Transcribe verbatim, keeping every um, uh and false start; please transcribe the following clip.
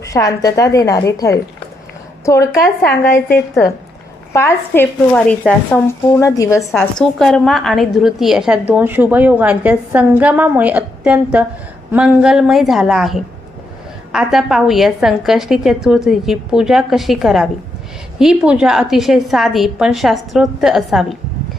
शांतता देणारे ठरेल. थोडक्यात सांगायचे तर पाच फेब्रुवारीचा संपूर्ण दिवस हा सुकर्मा आणि धृती अशा दोन शुभयोगांच्या संगमामुळे अत्यंत मंगलमय झाला आहे. आता पाहूया संकष्टी चतुर्थीची पूजा कशी करावी. ही पूजा अतिशय साधी पण शास्त्रोक्त असावी.